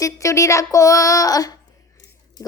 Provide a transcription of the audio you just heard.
줄이라고.